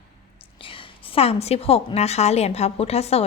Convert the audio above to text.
36 นะคะ เหรียญพระพุทธโส